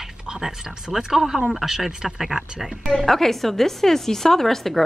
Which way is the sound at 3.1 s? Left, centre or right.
Centre.